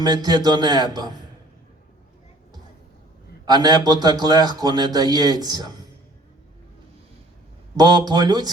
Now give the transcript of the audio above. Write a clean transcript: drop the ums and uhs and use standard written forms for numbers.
Йти до неба. А небо так легко не дається. Бо по-людськи